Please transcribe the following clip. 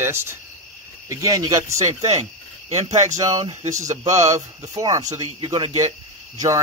Again, you got the same thing. Impact zone, this is above the forearm, so that you're going to get jarring.